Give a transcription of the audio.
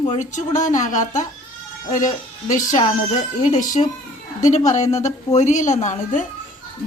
ഒഴിച്ചുകൂടാനാകാത്ത ഒരു ഡിഷാണിത്. ഈ ഡിഷ് ഇതിന് പറയുന്നത് പൊരിയലെന്നാണ്. ഇത്.